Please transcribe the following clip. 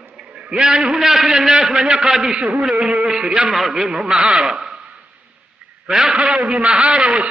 يعني هناك من الناس من يقرأ بسهولة ويسر، بمهارة، فيقرأ بمهارة.